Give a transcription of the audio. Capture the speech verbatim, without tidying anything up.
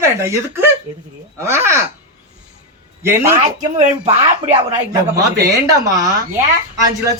வேண்டாம், எதுக்கு? எதுக்கு? ஆ, என்னை பாக்கியமும் வேணும், பாப்படியா ஒரு நாளைக்கு அம்மா வேண்டாமா. ஏன்? அஞ்சு லட்சம்.